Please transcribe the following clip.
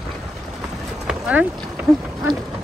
Ay.